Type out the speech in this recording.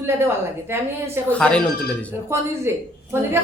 তুলে দেওয়ার লাগে। তাই আমি এসে কইছি। খারে লোন তুলে দিছে? খনিরে।